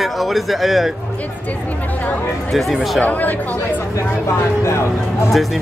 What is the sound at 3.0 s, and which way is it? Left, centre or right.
Speech, left.